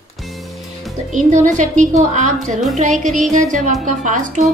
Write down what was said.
तो इन दोनों चटनी को आप ज़रूर ट्राई करिएगा जब आपका फास्ट हो।